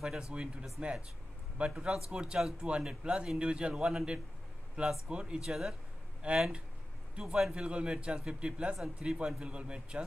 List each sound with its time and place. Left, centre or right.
0.0 s a man's voice: centre
0.3 s a man's voice: centre
6.2 s a man's voice: centre